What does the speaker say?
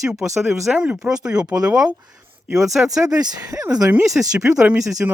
Посадив в землю, просто його поливав. І оце це десь, я не знаю, місяць чи півтора місяці.